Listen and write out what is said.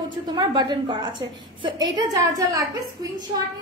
হচ্ছে তোমার বাটন করা আছে। সো এটা যার যা লাগবে স্ক্রিনশট।